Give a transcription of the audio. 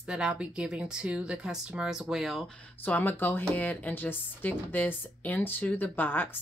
That I'll be giving to the customer as well. So I'm gonna go ahead and just stick this into the box.